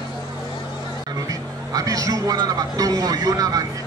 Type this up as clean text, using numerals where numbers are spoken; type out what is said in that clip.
Alobi abi jour wana na batongo yo na Randi.